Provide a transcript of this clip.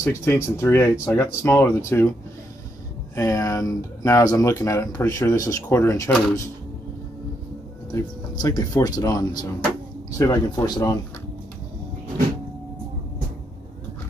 16ths and 3/8. I got the smaller of the two, and now as I'm looking at it, I'm pretty sure this is 1/4 inch hose. It's like they forced it on, so see if I can force it on.